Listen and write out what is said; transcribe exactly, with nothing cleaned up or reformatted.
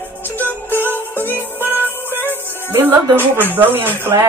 They love the whole rebellion flag.